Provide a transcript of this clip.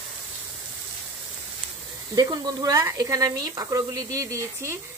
দেখুন বন্ধুরা, এখানে আমি পাকোড়াগুলি দিয়ে দিয়েছি।